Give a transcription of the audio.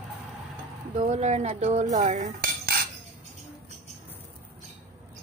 Dollar na dollar.